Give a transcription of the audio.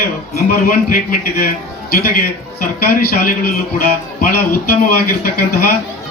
Number 1 treatment ಇದೆ. ಜೊತೆಗೆ ಸರ್ಕಾರಿ ಶಾಲೆಗಳಲ್ಲೂ ಕೂಡ ಬಹಳ ಉತ್ತಮವಾಗಿರ್ತಕ್ಕಂತಹ.